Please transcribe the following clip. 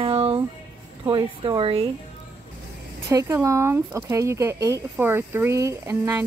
Toy Story. Takealongs, okay, you get 8 for $3.99.